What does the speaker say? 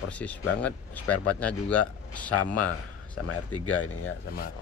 Persis banget, spare partnya juga sama Ertiga ini ya, sama.